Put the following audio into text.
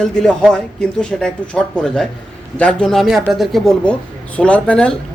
দিলে হয়, কিন্তু সেটা একটু শর্ট পড়ে যায়। যার জন্য আমি আপনাদেরকে বলবো সোলার প্যানেল।